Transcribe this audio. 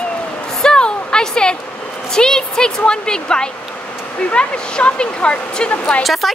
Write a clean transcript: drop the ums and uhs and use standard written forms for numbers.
So I said, Teeze takes one big bite. We wrap a shopping cart to the bike. Just like